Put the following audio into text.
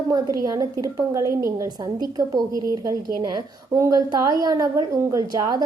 மாதிரியான திருப்பங்களை நீங்கள் சந்திக்க போகிறீர்கள் என உங்கள் தாயானவள் உங்கள் ஜாதக.